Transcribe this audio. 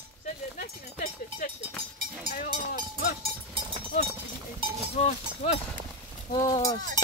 شلت نکنه تشت تشت. ایوه، خوش خوش خوش خوش.